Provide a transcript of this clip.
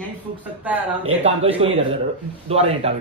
यहीं सूख सकता है आराम से। एक काम करो, इसको इधर दोबारा नहीं।